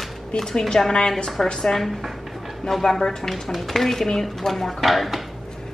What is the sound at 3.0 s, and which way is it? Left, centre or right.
Speech, centre.